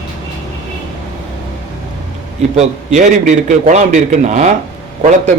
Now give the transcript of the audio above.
இப்போ ஏரி இப்படி இருக்கு, குளம் இப்படி இருக்குன்னா குளத்தை.